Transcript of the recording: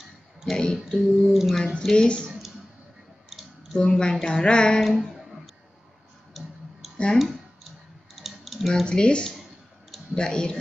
iaitu Majlis Pembandaran dan Majlis Daerah.